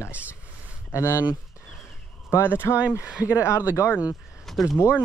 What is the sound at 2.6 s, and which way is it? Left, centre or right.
Speech, left.